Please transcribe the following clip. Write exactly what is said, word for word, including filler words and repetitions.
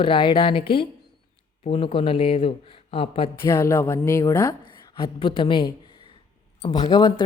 రాయడానికి పూనుకొనలేదు. ఆ పద్యాలు అవన్నీ కూడా అద్భుతమే. భగవంతుడు.